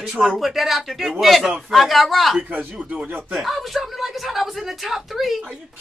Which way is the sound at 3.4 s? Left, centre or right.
Centre.